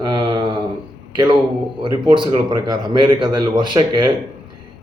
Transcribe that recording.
ಕೆಲವು ರಿಪೋರ್ಟ್ಸ್ಗಳ ಪ್ರಕಾರ ಅಮೇರಿಕಾದಲ್ಲಿ ವರ್ಷಕ್ಕೆ.